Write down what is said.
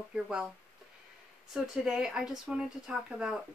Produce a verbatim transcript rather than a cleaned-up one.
Hope you're well. So today I just wanted to talk about